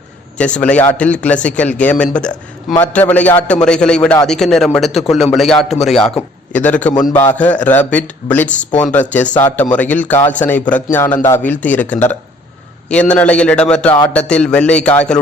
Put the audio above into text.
Chess விளையாட்டில் classical game என்பது மற்ற விளையாட்டு முறைகளை விட அதிக நேரம் எடுத்துக்கொள்ளும் விளையாட்டு முறையாகும். இதற்கு முன்பாக ரேபிட், பிளிட்ஸ் போன்ற செஸ் ஆட்ட முறையில் கார்ல்சனை பிரக்ஞானந்தா வீழ்த்தி இருக்கின்றனர். இந்த நிலையில் இடம்பெற்ற ஆட்டத்தில் வெள்ளை காய்கள்.